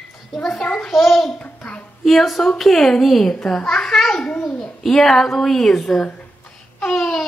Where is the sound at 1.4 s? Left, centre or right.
Left.